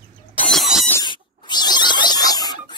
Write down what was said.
(no speech)